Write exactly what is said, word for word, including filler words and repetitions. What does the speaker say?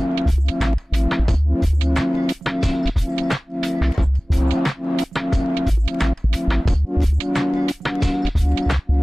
(no speech)